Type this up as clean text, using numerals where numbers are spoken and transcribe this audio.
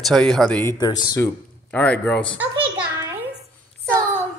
Tell you how they eat their soup. All right, girls. Okay, guys. So.